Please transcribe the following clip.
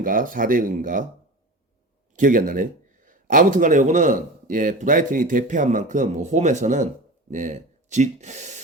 4대 0인가? 기억이 안 나네. 아무튼 간에 요거는 예, 브라이튼이 대패한 만큼 뭐 홈에서는 예,